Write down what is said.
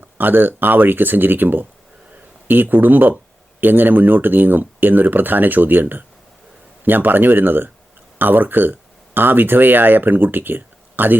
അത് ആ വഴിക്ക് സഞ്ചരിക്കുമ്പോൾ ഈ കുടുംബം എങ്ങനെ മുന്നോട്ട് നീങ്ങും എന്നൊരു പ്രധാന ചോദ്യമുണ്ട്. ഞാൻ പറഞ്ഞു വരുന്നത്, അവർക്ക് ആ വിധവയായ പെൺകുട്ടിക്ക്.